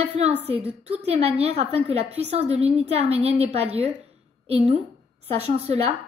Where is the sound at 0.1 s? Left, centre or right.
Right.